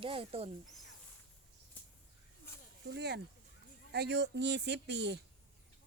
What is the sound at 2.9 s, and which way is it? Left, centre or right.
Speech, right.